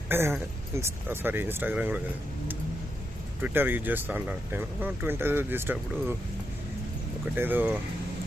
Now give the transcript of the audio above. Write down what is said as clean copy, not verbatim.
Sorry, Instagram కూడా కాదు, Twitter use చేస్తూ ఉంటాను నేను. ట్విట్టర్ యూజ్ చేసేటప్పుడు ఒకటేదో.